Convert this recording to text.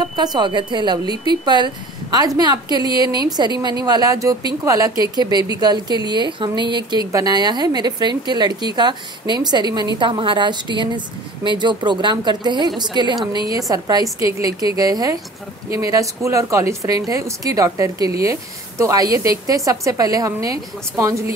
सबका स्वागत है लवली पीपल। आज मैं आपके लिए नेम सेरेमनी वाला जो पिंक वाला केक है बेबी गर्ल के लिए हमने ये केक बनाया है। मेरे फ्रेंड के लड़की का नेम सेरेमनी था, महाराष्ट्रियन में जो प्रोग्राम करते हैं उसके लिए हमने ये सरप्राइज केक लेके गए हैं। ये मेरा स्कूल और कॉलेज फ्रेंड है, उसकी डॉटर के लिए। तो आइए देखते हैं। सबसे पहले हमने स्पॉन्ज लिया।